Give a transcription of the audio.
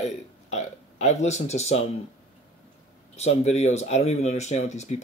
I've listened to some videos. I don't even understand what these people